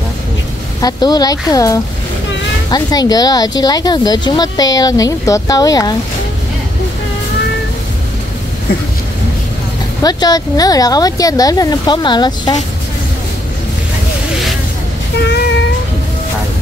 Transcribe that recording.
À tú lấy cờ. Anh sang gỡ là chỉ lấy cái gỡ chúng mất tê là người những tuổi tao vậy. Nó cho nó là có mất trên đấy là nó phóng mà là sao?